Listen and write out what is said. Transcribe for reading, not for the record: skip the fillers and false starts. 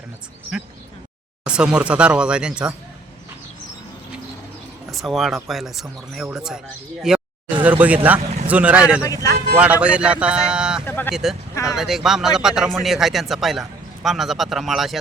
हं? समोरचा दरवाजा आहे त्यांचा. असा वाडा पाहिला समोर, एवढंच आहे. घर बघितला, जुनं राहिलेलं वाडा बघितला. आता तिथं आता ते एक बामणाचा पत्रा म्हणून एक आहे त्यांचा पहिला बामणाचा पत्रा माळा. अशा.